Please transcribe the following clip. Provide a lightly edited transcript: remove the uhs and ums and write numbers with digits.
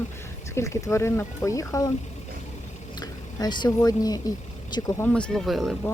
Скільки тваринок поїхало сьогодні і чи кого ми зловили. Бо